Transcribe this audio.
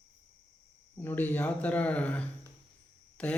ನೋಡಿ ಯಾವ ಥರ.